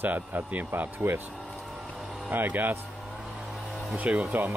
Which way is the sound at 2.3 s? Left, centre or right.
Right.